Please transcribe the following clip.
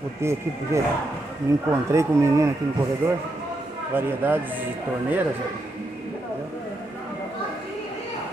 Botei aqui porque me encontrei com o menino aqui no corredor. Variedades de torneiras, ó. Entendeu?